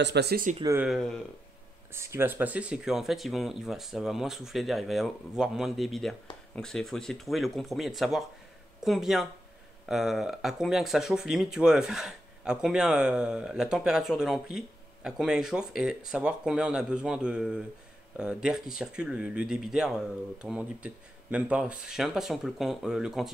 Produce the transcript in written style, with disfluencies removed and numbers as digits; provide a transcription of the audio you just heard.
Va se passer, c'est que ce qui va se passer, c'est qu'en fait, ça va moins souffler d'air, il va y avoir moins de débit d'air. Donc, il faut essayer de trouver le compromis et de savoir à combien que ça chauffe, limite, tu vois, à combien la température de l'ampli, à combien il chauffe, et savoir combien on a besoin d'air qui circule, le débit d'air, autrement dit, peut-être même pas, je sais même pas si on peut le quantifier.